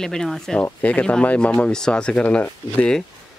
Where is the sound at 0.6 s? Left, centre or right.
Left.